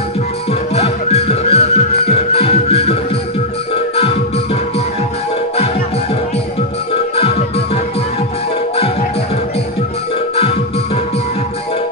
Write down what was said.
(no speech)